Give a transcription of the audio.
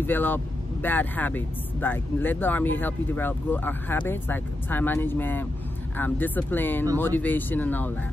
Develop bad habits. Like, let the Army help you develop good habits like time management, discipline, motivation, and all that.